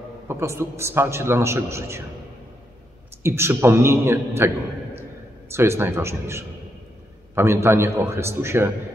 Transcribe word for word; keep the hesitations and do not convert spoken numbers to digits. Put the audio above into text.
Po prostu wsparcie dla naszego życia i przypomnienie tego, co jest najważniejsze. Pamiętanie o Chrystusie.